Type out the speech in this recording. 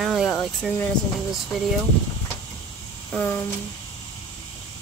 I only got like 3 minutes into this video.